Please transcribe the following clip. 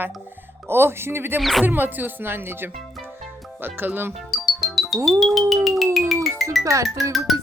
Oh, şimdi bir de mısır mı atıyorsun anneciğim? Bakalım. Uuu, süper. Tabii bu.